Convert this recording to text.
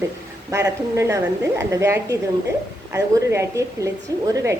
வர துண்டுனா வந்து அந்த வேட்டி துண்டு அதை ஒரு வேட்டியை கிழிச்சு ஒரு வேட்டி.